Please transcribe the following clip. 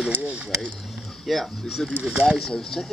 The wheels, right? Yeah. They said you could die, so I was checking.